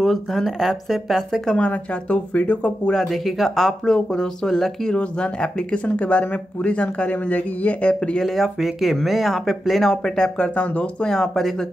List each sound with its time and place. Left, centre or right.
0.0 s speech: centre
1.5 s speech: left
3.1 s speech: centre
4.9 s speech: centre
8.2 s speech: centre; by 11.1 s left
11.1 s speech: centre